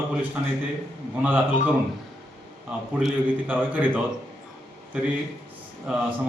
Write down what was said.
Police Thane येथे गुन्हा दाखल करून पुढील योग्य ती कारवाई करीत आहोत. तरी.